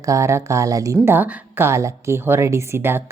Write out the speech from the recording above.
ಕಾಲದಿಂದ ಕಾಲಕ್ಕೆ ಹೊರಡಿಸಿದ.